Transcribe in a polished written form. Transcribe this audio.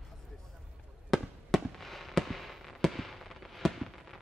はずです。